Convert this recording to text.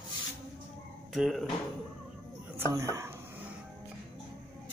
དེ་ཚང་།